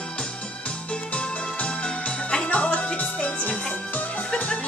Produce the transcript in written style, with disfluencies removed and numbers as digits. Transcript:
I know all these things, right?